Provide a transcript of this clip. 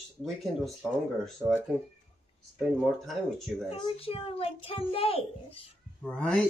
Weekend was longer, so I can spend more time with you guys. I was here like 10 days. Right?